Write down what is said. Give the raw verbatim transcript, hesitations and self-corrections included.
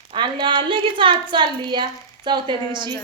आणि लगेच आज चालली या चौथ्या दिवशी.